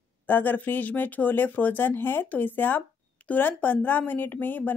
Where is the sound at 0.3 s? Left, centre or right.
Left.